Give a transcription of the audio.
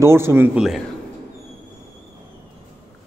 Indoor swimming pool है।